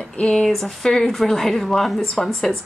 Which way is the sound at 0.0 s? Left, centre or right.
Centre.